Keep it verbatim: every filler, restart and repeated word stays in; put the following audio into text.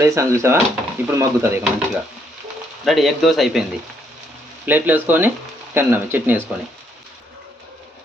వేసాను చూసావా, ఇప్పుడు మగ్గుతుంది ఇక మంచిగా. రెడీ, ఎగ్ దోశ అయిపోయింది. ప్లేట్లు వేసుకొని తిన్నాము, చట్నీ వేసుకొని.